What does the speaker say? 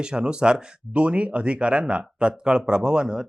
आदेशानुसार दोन्ही अधिकाऱ्यांना तत्काळ प्रभावानं.